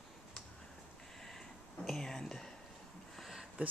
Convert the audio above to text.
And this